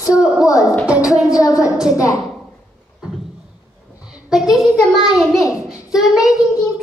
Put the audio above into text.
So it was, the twins were put to death. But this is a Mayan myth, so amazing things.